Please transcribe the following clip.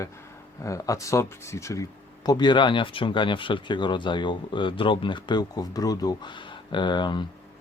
adsorpcji, czyli pobierania, wciągania wszelkiego rodzaju drobnych pyłków, brudu.